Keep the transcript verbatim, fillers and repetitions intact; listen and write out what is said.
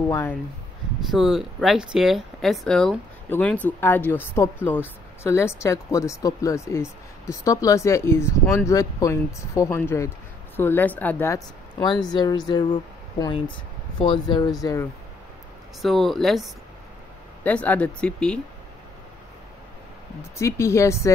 One. So right here, S L, you're going to add your stop loss. So let's check what the stop loss is. The stop loss here is hundred point four hundred. So let's add that, one zero zero point four zero zero. So let's let's add the T P. The T P here says